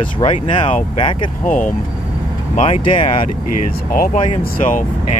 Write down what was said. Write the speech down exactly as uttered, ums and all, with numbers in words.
Right now, back at home, my dad is all by himself and